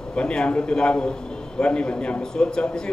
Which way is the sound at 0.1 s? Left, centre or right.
Left.